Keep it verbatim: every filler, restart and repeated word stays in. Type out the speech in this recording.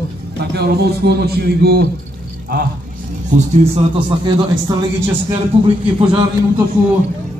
Také Olomouckou noční ligu a pustili se letos také do Extraligy České republiky v požárním útoku.